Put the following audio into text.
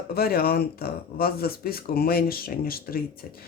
Варіанта, вас за списком менше, ніж 30.